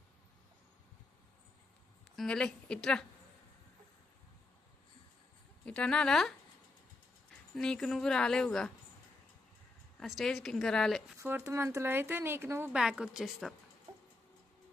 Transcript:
ఇంగలే ఇట్రా, ఇటు అనాలా? నీకు నువ్వు రాలేవుగా ఆ స్టేజ్కి, ఇంకా రాలే. ఫోర్త్ మంత్లో అయితే నీకు నువ్వు బ్యాక్ వచ్చేస్తావు.